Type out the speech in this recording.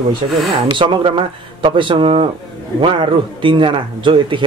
भइसक्यो होइन। हामी समग्रमा तपाईँसँग उहाँहरू तिनजना जो यतिखेर।